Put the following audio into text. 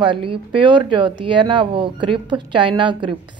वाली प्योर जो होती है ना वो क्रिप, चाइना क्रिप।